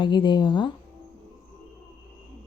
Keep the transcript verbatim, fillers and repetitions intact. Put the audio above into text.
ಆಗಿದೆ ಇವಾಗ.